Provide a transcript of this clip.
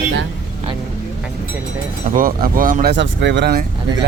അപ്പോൾ നമ്മുടെ സബ്സ്ക്രൈബറാണ്.